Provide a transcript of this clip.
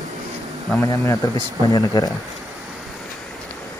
Namanya miniatur bis Banjarnegara.